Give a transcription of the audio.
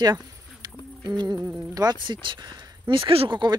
20, не скажу какого.